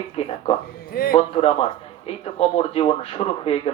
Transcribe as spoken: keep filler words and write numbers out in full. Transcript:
কিনা কন? বন্ধুরা আমার, এই তো কবর জীবন শুরু হয়ে গেল।